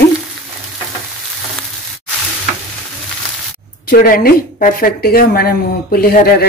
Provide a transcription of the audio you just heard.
చూడండి, పర్ఫెక్ట్గా మనము పులిహోర.